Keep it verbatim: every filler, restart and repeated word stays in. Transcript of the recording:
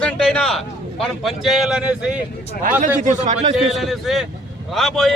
అయినా మనం పనిచేయాలనేసి, రాష్ట్రం కోసం పనిచేయాలనేసి రాబోయే.